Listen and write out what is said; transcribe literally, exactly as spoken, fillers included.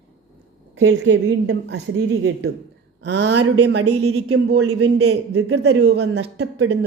കേൾക്കെ വീണ്ടും അശരീരി കേട്ടു. ആരുടെ മടിയിലിരിക്കുമ്പോൾ ഇവന്റെ വികൃതരൂപം നഷ്ടപ്പെടുന്നു.